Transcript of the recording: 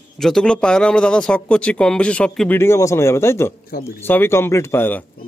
যতগুলো পায়রা আমরা দাদা শখ করছি কম বেশি সব কি ব্রিডিংয়ে বসানো যাবে, তাই তো? সবই কমপ্লিট পায়রা।